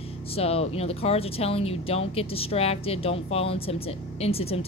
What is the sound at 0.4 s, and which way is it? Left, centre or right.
Speech, left.